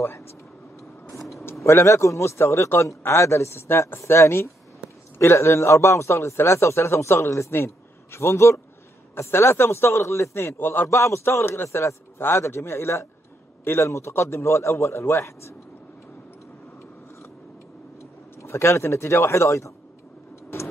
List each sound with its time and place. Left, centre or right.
1.6 s a man's voice: left
10.9 s a man's voice: left
18.4 s a man's voice: left